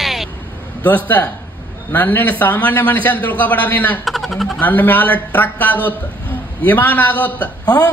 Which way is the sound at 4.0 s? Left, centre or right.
Centre.